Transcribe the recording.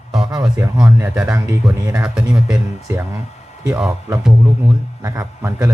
ต่อเข้ากับเสียง horn เนี่ยจะดังดีกว่านี้นะครับ ตัวนี้มันเป็นเสียงที่ออกลำโพงลูกนู้นนะครับ มันก็เลย